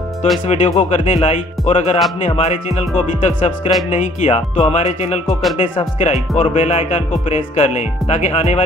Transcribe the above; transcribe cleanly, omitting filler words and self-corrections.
तो इस वीडियो को कर दें लाइक, और अगर आपने हमारे चैनल को अभी तक सब्सक्राइब नहीं किया तो हमारे चैनल को कर दें सब्सक्राइब और बेल आइकन को प्रेस कर लें ताकि आने वाली।